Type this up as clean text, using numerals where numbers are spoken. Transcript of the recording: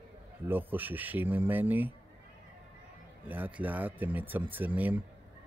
לא חוששים ממני. לאט לאט הם מצמצמים.